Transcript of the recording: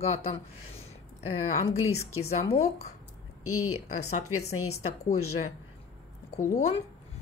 Агатом. Английский замок. И, соответственно, есть такой же кулон.